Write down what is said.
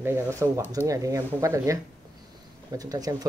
Đây là nó sâu võng xuống này thì anh em không bắt được nhé. Và chúng ta chamfer.